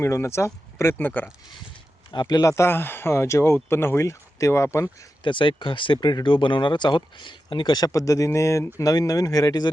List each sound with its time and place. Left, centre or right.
0.0 s speech: left
2.2 s speech: left
5.2 s speech: left
7.9 s speech: left
8.8 s speech: left